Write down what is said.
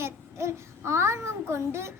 ஆர்வம் கொண்டு.